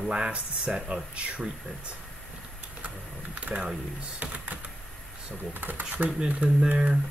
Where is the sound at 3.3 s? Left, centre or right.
Right.